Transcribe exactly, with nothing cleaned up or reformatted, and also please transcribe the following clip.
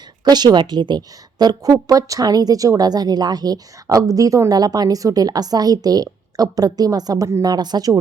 कशी वाटली ते. तर खूपच छान इथे चिवडा झालेला आहे, अगदी तोंडाला पाणी सुटेल असा इथे अप्रतिम असा भन्नाट असा चिवडा.